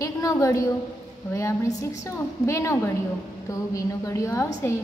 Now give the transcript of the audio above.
એકનો ઘડિયો. હવે આપણે શીખશું બેનો ઘડિયો. તો બેનો ઘડિયો આવશે.